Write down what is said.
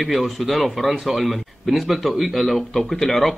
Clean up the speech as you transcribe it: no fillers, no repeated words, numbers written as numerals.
ليبيا والسودان وفرنسا وألمانيا. بالنسبة لتوقيت العراق.